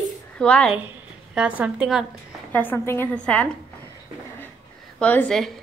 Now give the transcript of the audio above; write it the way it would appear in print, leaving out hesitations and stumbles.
Why? He has something in his hand? What is it?